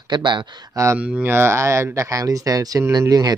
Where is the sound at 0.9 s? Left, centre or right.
Right.